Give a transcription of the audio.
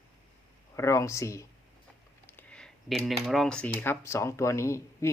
รอง 4 เด่น 1 รอง 4 ครับ 2 ตัวนี้วิ่ง